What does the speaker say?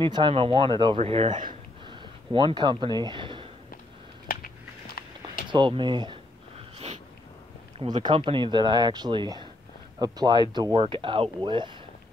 Anytime I wanted over here. One company told me, well, the company that I actually applied to work out with.